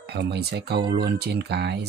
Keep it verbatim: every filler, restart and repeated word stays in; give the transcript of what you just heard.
Mình sẽ câu luôn trên cái.